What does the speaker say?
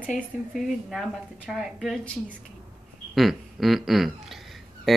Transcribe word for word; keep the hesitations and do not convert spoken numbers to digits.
Tasting food, now I'm about to try a good cheesecake. Mm, mm, mm.